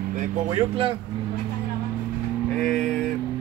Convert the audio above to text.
De Coahuayutla.